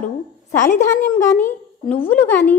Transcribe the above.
శాలిధాన్యం కానీ నువ్వులు కానీ.